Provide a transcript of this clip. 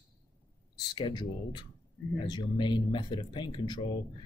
scheduled as your main method of pain control.